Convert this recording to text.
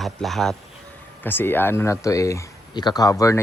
Lahat-lahat. Kasi ano na to eh, ika-cover na.